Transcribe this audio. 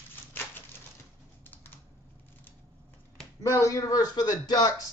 Metal Universe for the Ducks,